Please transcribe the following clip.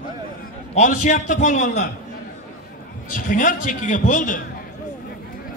Olishyapti polvonlar. Chiqinglar chekkaga, bo'ldi.